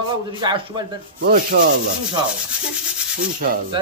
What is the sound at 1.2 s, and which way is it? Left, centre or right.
Rub, right.